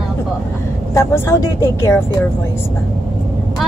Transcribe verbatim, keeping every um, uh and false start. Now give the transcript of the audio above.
Opo. Tapos, how do you take care of your voice ba?